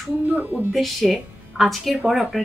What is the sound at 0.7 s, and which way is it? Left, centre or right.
A woman's voice, centre.